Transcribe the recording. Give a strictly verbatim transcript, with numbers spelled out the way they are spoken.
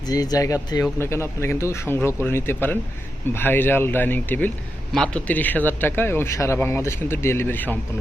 যে জায়গা থেকে হোক না কেন আপনারা কিন্তু সংগ্রহ করে নিতে পারেন। Viral dining table মাত্র তিরিশ হাজার টাকা এবং সারা বাংলাদেশ কিন্তু ডেলিভারি সম্পন্ন।